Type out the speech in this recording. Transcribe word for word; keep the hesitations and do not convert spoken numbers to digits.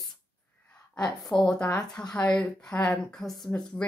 uh, for that. I hope um, customers